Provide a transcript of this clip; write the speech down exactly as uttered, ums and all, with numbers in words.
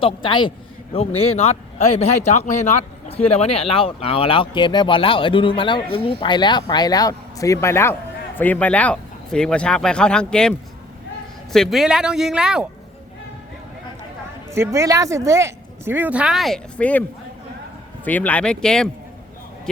ตกใจ ลูกนี้น็อตเอ้ยไม่ให้จ็อกไม่ให้น็อตคืออะไรวะเนี่ยเราเอาแล้วเกมได้บอลแล้วเอ้ยดูดูมาแล้วรู้ไปแล้วไปแล้วฟิล์มไปแล้ว ฟิล์มไปแล้ว ฟิล์มกระชากไปเข้าทางเกม สิบวิแล้วต้องยิงแล้ว สิบวิแล้วสิบวิสิบวิสุดท้ายฟิล์ม ฟิล์มไหลไปเกม